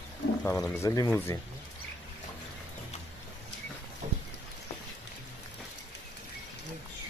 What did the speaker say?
Mana bunimiz limuzin.